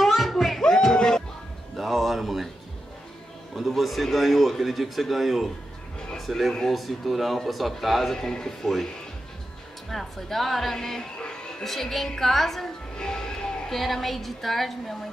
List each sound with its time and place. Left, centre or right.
0.0 s music: centre
0.6 s a sound: centre
1.8 s a sound: centre
3.5 s speech: centre
9.8 s speech: centre
11.6 s a woman's voice: centre
12.9 s music: centre
13.7 s speech: centre